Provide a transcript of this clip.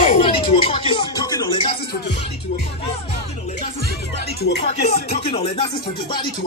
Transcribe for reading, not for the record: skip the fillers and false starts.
Body to a carcass, talking all that nonsense, turned his body to a carcass. Talking all that nonsense, turned his body to a carcass. Talking all that nonsense, turned his body to a